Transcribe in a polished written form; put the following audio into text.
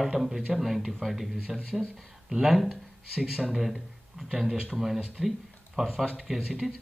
Temperature 95 degrees Celsius, length 600 to 10 raised to minus 3. For first case it is.